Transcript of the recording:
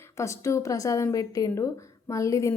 First ప్రసాదం పెట్టిండు, మళ్ళీ.